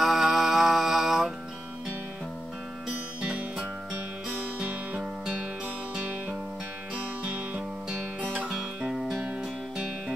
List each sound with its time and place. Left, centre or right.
0.0 s mantra: centre
3.2 s music: right
4.6 s music: centre
7.5 s music: centre
8.5 s music: centre